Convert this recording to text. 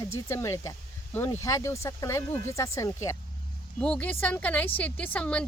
भाजीचं मिळत्यात. म्हणून ह्या दिवसात का नाही भोगीचा सण केला. भोगी सण का नाही शेती संबंधित.